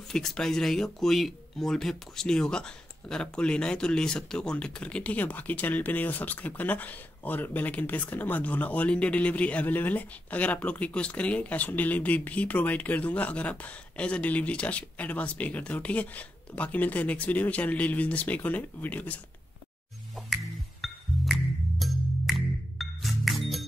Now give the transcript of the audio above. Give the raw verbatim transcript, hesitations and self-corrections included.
Fix price रहेगा, कोई मोल भेव कुछ नहीं होगा। अगर आपको लेना है तो ले सकते हो कॉन्टेक्ट करके, ठीक है। बाकी चैनल पे नहीं हो सब्सक्राइब करना और bell icon press करना मत भूलना। All India delivery available है। अगर आप लोग रिक्वेस्ट करेंगे cash on delivery भी प्रोवाइड कर दूंगा, अगर आप as a delivery charge advance pay करते हो, ठीक है। तो बाकी मिलते हैं नेक्स्ट वीडियो में channel daily business में एक और नए वीडियो के साथ।